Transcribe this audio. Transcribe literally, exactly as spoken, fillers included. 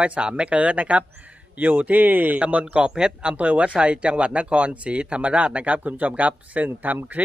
ร้อยสาม เมกะเฮิรตซ์นะครับ อยู่ที่ตำบลเกาะเพชรอำเภอหัวไทรจังหวัดนครศรีธรรมราชนะครับคุณผู้ชมครับ ซึ่งทำคลิป